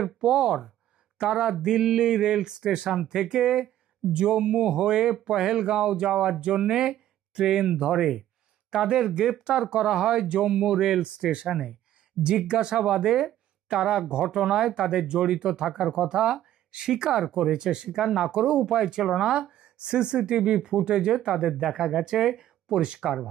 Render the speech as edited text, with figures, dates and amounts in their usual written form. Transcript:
পর তারা Delhi rail station থেকে জম্মু হয়ে পহেলগাঁও যাওয়ার জন্যে ট্রেন ধরে। তাদের গ্রেপ্তার করা হয় জম্মু রেল স্টেশনে। জিজ্ঞাসাবাদে তারা ঘটনায় তাদের জড়িত থাকার কথা স্বীকার করেছে। স্বীকার না করেও উপায় ছিল না, সিসিটিভি ফুটেজে তাদের দেখা গেছে পরিষ্কার।